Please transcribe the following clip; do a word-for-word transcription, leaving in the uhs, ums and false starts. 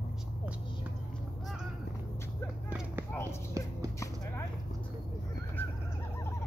Oh shit. Oh shit.